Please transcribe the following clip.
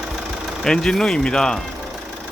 엔진룸입니다.